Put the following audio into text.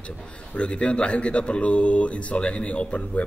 Udah gitu yang terakhir kita perlu install yang ini, Open Web.